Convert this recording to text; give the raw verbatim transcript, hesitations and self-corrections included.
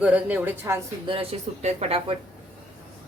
गरज नाही, एवढे छान सुंदर असे सुटतात पटापट.